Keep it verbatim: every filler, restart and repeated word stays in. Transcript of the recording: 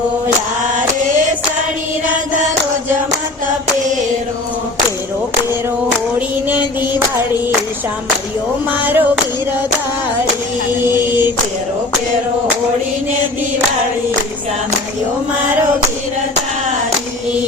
યારે સાડી રાધા રોજ મત પેરો. પેરો પેરો હોળીને દિવાળી, શામળિયો મારો ગીરધારી. પેરો પેરો હોળીને દિવાળી, શામળિયો મારો ગીરધારી.